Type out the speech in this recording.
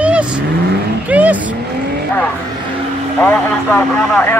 Isso? Que isso? Ovos da Bruna.